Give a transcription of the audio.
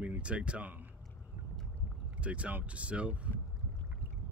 Meaning take time. Take time with yourself.